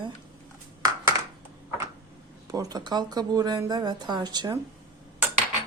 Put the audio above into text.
Portakal kabuğu rende ve tarçın.